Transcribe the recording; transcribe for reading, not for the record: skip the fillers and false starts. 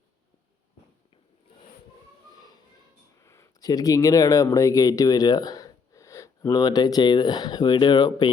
ശരിക്കും ഇങ്ങനെയാണ് നമ്മുടെ ഈ ഗേറ്റ് വരിക. നമ്മൾ മറ്റേ ചെയ്ത് വീട്.